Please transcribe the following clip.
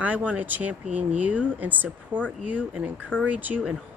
I want to champion you and support you and encourage you and